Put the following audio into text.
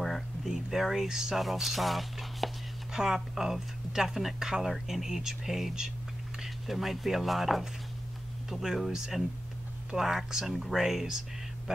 The very subtle, soft pop of definite color in each page. There might be a lot of blues and blacks and grays, but